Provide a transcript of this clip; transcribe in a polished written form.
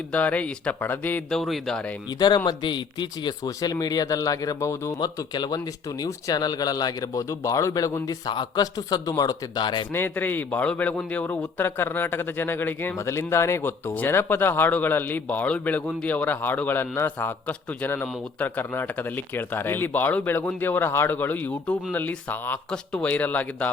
ಇದ್ದಾರೆ, ಇಷ್ಟಪಡದೇ ಇದ್ದವರು ಇದ್ದಾರೆ. ಇದರ ಮಧ್ಯೆ ಇತ್ತೀಚೆಗೆ ಸೋಷಿಯಲ್ ಮೀಡಿಯಾದಲ್ಲಾಗಿರಬಹುದು ಮತ್ತು ಕೆಲವೊಂದಿಷ್ಟು ನ್ಯೂಸ್ ಚಾನೆಲ್ಗಳಲ್ಲಾಗಿರಬಹುದು ಬಾಳು ಬೆಳಗುಂದಿ ಸಾಕಷ್ಟು ಸದ್ದು ಮಾಡುತ್ತಿದ್ದಾರೆ. ಸ್ನೇಹಿತರೆ, ಈ ಬಾಳು ಬೆಳಗುಂದಿ ಅವರು ಉತ್ತರ ಕರ್ನಾಟಕದ ಜನಗಳಿಗೆ ಮೊದಲಿಂದಾನೇ ಗೊತ್ತು. ಜನಪದ ಹಾಡುಗಳಲ್ಲಿ ಬಾಳು ಬೆಳಗುಂದಿ ಅವರ ಹಾಡುಗಳನ್ನ ಸಾಕಷ್ಟು ಜನ ನಮ್ಮ ಉತ್ತರ ಕರ್ನಾಟಕದಲ್ಲಿ ಕೇಳ್ತಾರೆ. ಇಲ್ಲಿ ಬಾಳು ಬೆಳಗುಂದಿ ಅವರ ಹಾಡುಗಳು ಯೂಟ್ಯೂಬ್ ನಲ್ಲಿ ಸಾಕಷ್ಟು ವೈರಲ್ ಆಗಿದ್ದಾವೆ.